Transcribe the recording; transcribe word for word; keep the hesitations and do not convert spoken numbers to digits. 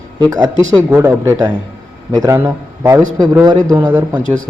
एक अतिशय गोड अपडेट आहे. मित्रांनो, बावीस फेब्रुवारी दोन हजार पंचवीस.